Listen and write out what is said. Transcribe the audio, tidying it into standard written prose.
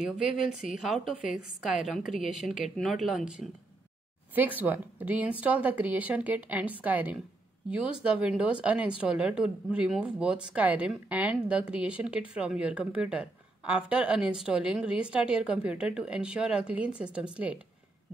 We will see how to fix Skyrim Creation Kit not launching. Fix 1. Reinstall the Creation Kit and Skyrim. Use the Windows uninstaller to remove both Skyrim and the Creation Kit from your computer. After uninstalling, restart your computer to ensure a clean system slate.